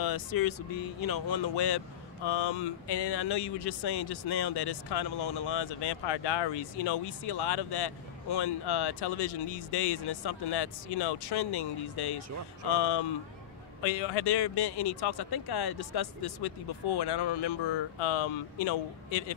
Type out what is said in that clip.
series will be, you know, on the web. And I know you were just saying just now that it's kind of along the lines of Vampire Diaries. You know, we see a lot of that on television these days, and it's something that's, you know, trending these days. Sure. Have there been any talks? I think I discussed this with you before, and I don't remember, you know, if